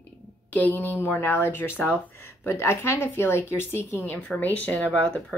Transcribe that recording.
gaining more knowledge yourself. But I kind of feel like you're seeking information about the